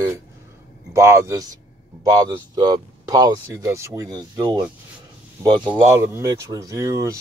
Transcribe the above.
By this policy that Sweden is doing. But a lot of mixed reviews.